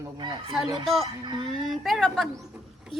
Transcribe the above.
Sa luto. Pero pag